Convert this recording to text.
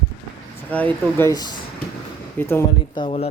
Saka ito guys, itong maliit na wala.